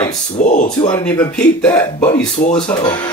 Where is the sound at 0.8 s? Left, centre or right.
Centre.